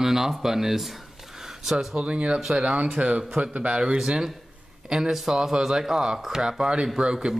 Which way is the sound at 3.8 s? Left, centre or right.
Centre.